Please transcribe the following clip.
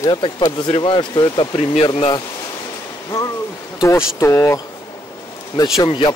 Я так подозреваю, что это примерно то, на чем я